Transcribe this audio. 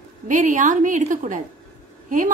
வேற யாருமே எடுக்கக்கூடாது. ஹேமா.